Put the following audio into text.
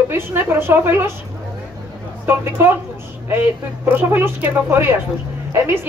Προς όφελος των δικών τους, προς όφελος της κερδοφορίας τους. Εμείς